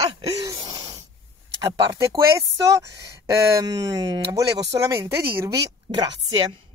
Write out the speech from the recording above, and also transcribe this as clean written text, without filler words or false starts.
A parte questo, volevo solamente dirvi grazie.